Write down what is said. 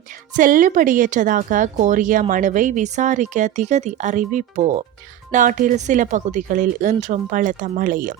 செல்லுபடியற்றதாக கோரிய மனுவை விசாரிக்க திகதி அறிவிப்பு. நாட்டில் சில பகுதிகளில் இன்றும் பலத்த மழை.